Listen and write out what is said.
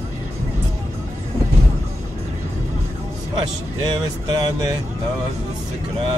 S vaše lijeve strane nalaze se.